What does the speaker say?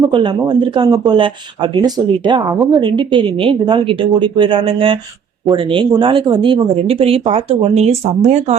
கொள்ளாம வந்திருக்காங்க போல அப்படின்னு சொல்லிட்டு அவங்க ரெண்டு பேருமே குணால் கிட்ட ஓடி போயிடறானுங்க. உடனே குணாலுக்கு வந்து இவங்க ரெண்டு பேரையும் பார்த்த உடனே செம்மையா.